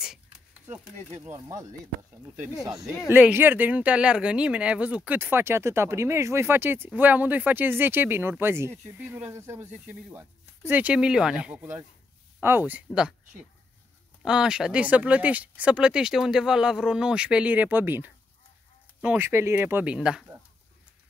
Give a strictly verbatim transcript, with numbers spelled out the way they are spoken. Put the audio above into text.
Să plece normal, led, așa, nu trebuie să alergi. Lejer, deci nu te aleargă nimeni, ai văzut cât face, atâta primești, voi faceți, voi amândoi faceți zece binuri pe zi. zece binuri, asta înseamnă zece milioane. zece milioane. Le-am făcut la zi. Auzi, da. Ce? Așa, deci să plătești, să plătește undeva la vreo nouăsprezece lire pe bin. nouăsprezece lire pe bin, da. Da.